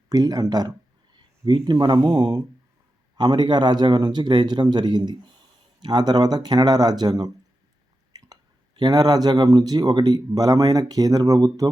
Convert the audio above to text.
పిల్ అంటారు. వీటిని మనము అమెరికా రాజ్యాంగం నుంచి గ్రహించడం జరిగింది. ఆ తర్వాత కెనడా రాజ్యాంగం. కెనడా రాజ్యాంగం నుంచి ఒకటి బలమైన కేంద్ర ప్రభుత్వం.